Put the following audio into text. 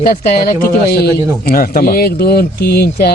एकाच कायाला किती बाई? हा, थांबा. 1, 2, 3, 4.